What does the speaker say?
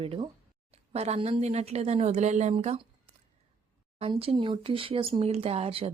వీడు. మరి అన్నం తినట్లేదని వదిలేలేముగా. మంచి న్యూట్రిషియస్ మీల్ తయారు చేద్దాం.